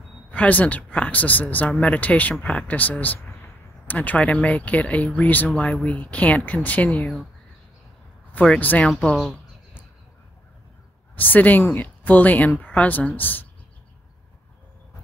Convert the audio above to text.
present practices, our meditation practices, and try to make it a reason why we can't continue. For example, sitting fully in presence.